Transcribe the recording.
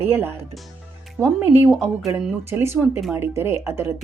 ತಡೆಯಲಾರದು. ಒಮ್ಮೆ ನೀವು ಅವುಗಳನ್ನು ಚಲಿಸುವಂತೆ ಮಾಡಿದರೆ ಅದರ.